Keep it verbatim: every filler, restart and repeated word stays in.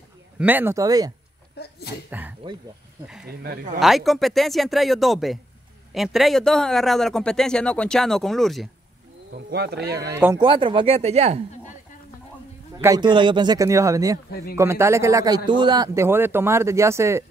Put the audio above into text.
Menos todavía. Ahí está. Hay competencia entre ellos dos, ve. Entre ellos dos han agarrado la competencia, no con Chano o con Lurcia. Con cuatro llegan ahí. Con cuatro paquetes ya. Caituda, yo pensé que no ibas a venir. Comentarles que la Caituda dejó de tomar desde hace